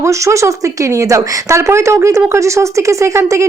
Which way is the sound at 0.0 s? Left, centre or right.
Right.